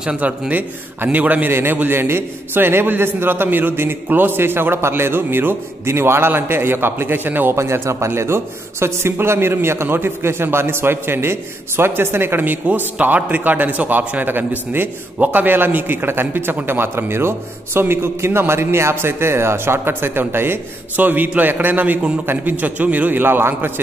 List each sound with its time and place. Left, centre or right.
0.2 s a man's voice: right
7.5 s a man's voice: right
12.6 s a man's voice: right
21.0 s a man's voice: right